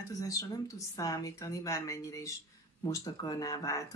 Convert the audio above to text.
Változásra nem tudsz számítani, bármennyire is most akarnál változni.